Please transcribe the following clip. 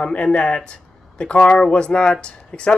And that the car was not accelerating.